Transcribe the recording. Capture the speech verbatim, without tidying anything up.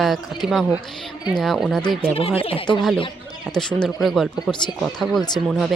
কাকিমা হোক, ওনাদের ব্যবহার এত ভালো, এত সুন্দর করে গল্প করছে, কথা বলছে, মনে হবে।